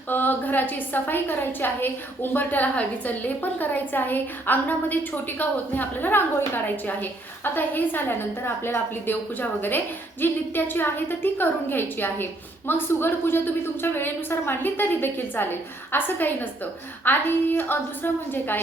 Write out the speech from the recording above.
घराची सफाई करायची आहे, उंबरठ्याला हळदीचं लेपन करायचं आहे, अंगणामध्ये छोटी का होत नाही आपल्याला रांगोळी काढायची आहे. आता हे झाल्यानंतर आपल्याला आपली देवपूजा वगैरे जी नित्याची आहे तर ती करून घ्यायची आहे. मग सुगड पूजा तुम्ही तुमच्या वेळेनुसार मांडली तरी देखील चालेल, असं काही नसतं. आणि दुसरं म्हणजे काय?